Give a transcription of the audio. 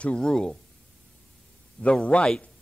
To rule. The right.